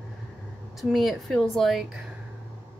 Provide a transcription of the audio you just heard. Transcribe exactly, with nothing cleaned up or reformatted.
To me, it feels like